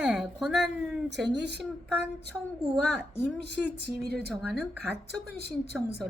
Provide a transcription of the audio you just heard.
권한쟁의 심판 청구와 임시지위를 정하는 가처분 신청서.